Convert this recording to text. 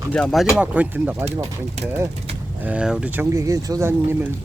이제 마지막 포인트입니다. 마지막 포인트. 우리 정계기 소장님을.